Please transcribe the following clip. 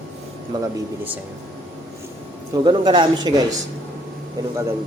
Mga bibili sa'yo. So, ganun karami siya, guys. Ganun kaganda.